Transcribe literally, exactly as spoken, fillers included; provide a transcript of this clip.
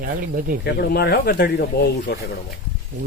આગળ બધી ઠેકડો મારે હો ગધેડીનો બહુ ઊંચો ઠેકડો મારે.